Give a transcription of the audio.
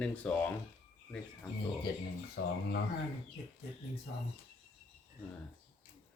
12เลขสามตัว 712เนาะ 517712 อ่า